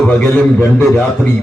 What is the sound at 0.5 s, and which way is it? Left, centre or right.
Speech, centre.